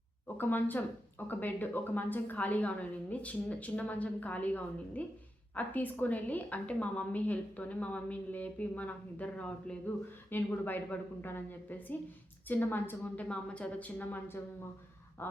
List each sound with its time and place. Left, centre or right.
0.3 s a woman's voice: left
10.2 s a woman's voice: left
13.1 s a woman's voice: left
15.2 s a sound: left